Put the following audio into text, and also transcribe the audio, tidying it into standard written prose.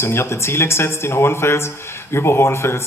Ambitionierte Ziele gesetzt in Hohenfels, über Hohenfels.